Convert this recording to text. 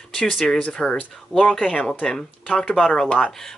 Two series of hers, Laurell K. Hamilton, talked about her a lot.